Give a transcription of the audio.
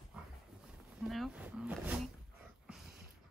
No? Okay.